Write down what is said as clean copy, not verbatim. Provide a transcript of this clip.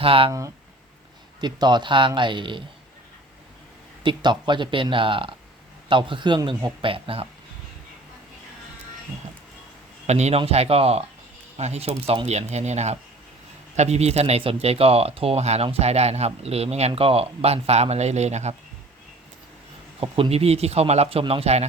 ทาง ติดต่อทางไอ้ TikTok ก็จะเป็น เต่าพระเครื่อง168นะครับ วันนี้น้องชายก็ มาให้ชม2เหรียญแค่นี้นะครับ ถ้าพี่ๆท่านไหนสนใจก็โทรมาหาน้องชายได้นะครับ หรือไม่งั้นก็บ้านฟ้ามาได้เลยนะครับ ขอบคุณพี่ๆที่เข้ามารับชมน้องชายนะ